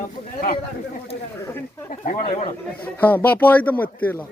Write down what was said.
हा बापू आहे तर मत त्याला.